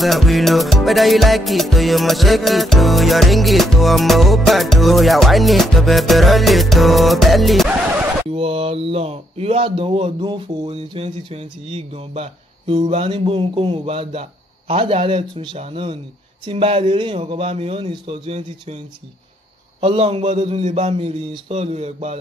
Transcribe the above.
Willow. Whether you like it or you must shake it oh, you ring it oh, I'm over oh, yeah, wine it oh, baby, roll it oh, belly. Ìwọ Ọlọ́run, irú àdánwò ọdún òfò wo ni 2020 yìí gan báyìí? Yorùbá ní bóhunkóhun ò bá dáa, àá dàálẹ̀ tún ṣà náà ni. Tí n bá lè rí èèyàn kan bá mi uninstall 2020, Ọlọ́run gbọ́ tó tún lè bá mi reinstall rẹ̀ padà.